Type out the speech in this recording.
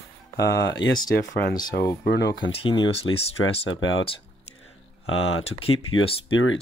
Yes, dear friends, so Bruno continuously stress about to keep your spirit.